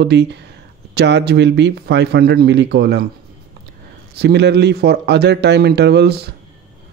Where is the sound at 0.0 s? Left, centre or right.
Right.